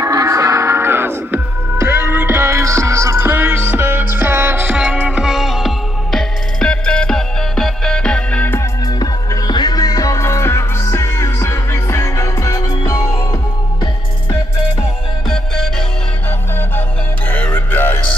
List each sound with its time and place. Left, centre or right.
0.1 s music: right
3.3 s music: right
4.7 s music: centre
6.1 s music: centre
8.8 s music: left
10.2 s music: left
15.2 s music: centre
17.3 s music: left